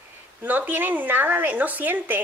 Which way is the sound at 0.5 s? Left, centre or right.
Right.